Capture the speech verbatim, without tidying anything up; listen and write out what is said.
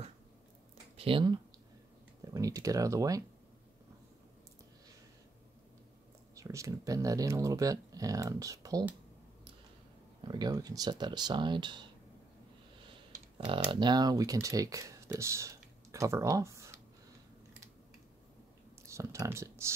Pin that we need to get out of the way. So we're just gonna bend that in a little bit and pull. There we go, we can set that aside. Uh, now we can take this cover off. Sometimes it's